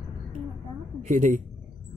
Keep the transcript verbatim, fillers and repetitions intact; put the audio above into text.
Ini.